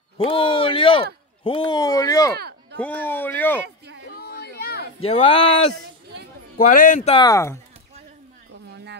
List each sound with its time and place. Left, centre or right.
0.2 s speech: left
2.3 s a sound: right
2.8 s speech: centre
3.6 s a sound: right
4.2 s chatter: left
5.0 s speech: left
6.6 s a man's voice: left
7.2 s speech: centre